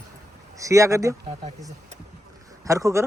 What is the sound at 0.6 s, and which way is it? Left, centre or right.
Speech, centre.